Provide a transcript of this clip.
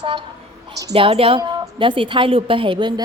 เดี๋ยวสิถ่ายรูปไปให้เบิ่งเด้อ